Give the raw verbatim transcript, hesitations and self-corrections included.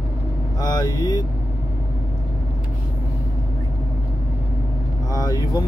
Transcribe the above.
Aí, aí vamos.